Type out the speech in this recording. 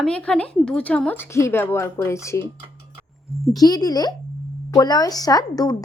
আমি এখানে 2 চামচ ঘি ব্যবহার করেছি। ঘি দিলে পোলাওয়ের স্বাদ।